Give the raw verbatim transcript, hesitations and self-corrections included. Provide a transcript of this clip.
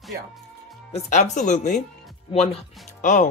Yeah. That's absolutely one. Oh.